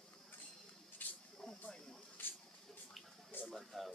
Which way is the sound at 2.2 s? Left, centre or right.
Left.